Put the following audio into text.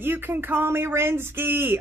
You can call me Renski.